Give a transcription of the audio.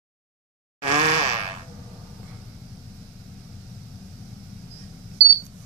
(no speech)